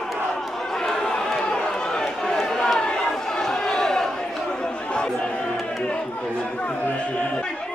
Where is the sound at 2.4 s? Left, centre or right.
Centre; by 6.8 s left.